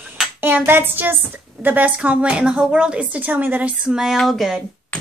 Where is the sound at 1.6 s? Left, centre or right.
Right.